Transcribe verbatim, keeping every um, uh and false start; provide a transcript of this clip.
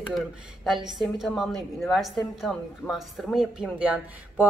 Ediyorum. Yani lisemi tamamlayayım, üniversitemi tamamlayayım, master'ımı yapayım diyen bu.